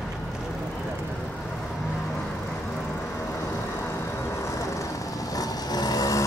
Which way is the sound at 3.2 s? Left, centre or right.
Left.